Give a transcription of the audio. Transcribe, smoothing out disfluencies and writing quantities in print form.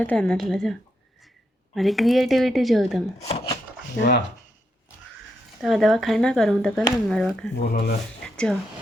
હતા ને એટલે જો મારી ક્રિએટિવિટી જોઉં તમે. વાહ. તમે તો વખાણ ના કરો, હું તો કરું ને મારું વખાણ. બોલો લે. જો.